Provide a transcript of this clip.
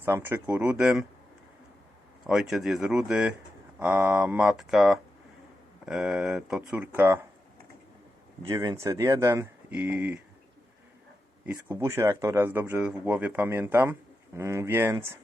Samczyku rudym. Ojciec jest rudy, a matka to córka 901 i Skubusia, jak to raz dobrze w głowie pamiętam. Więc.